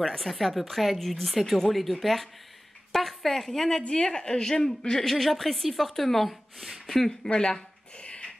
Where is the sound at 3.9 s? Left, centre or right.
Left.